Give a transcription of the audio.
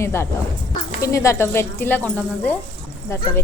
ഇതാട്ടോ. പിന്നെ ഇതാട്ടോ വെറ്റില കൊണ്ടുവന്നത്. ഇതാട്ടോ.